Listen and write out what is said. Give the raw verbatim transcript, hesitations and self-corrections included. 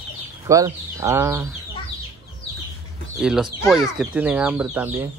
¿Cuál? Ah. Y los pollos que tienen hambre también.